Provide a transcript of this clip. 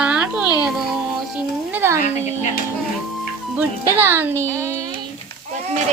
రావట్లేదు, చిన్నదాన్ని, బుడ్డదాన్ని. కొత్తిమీర.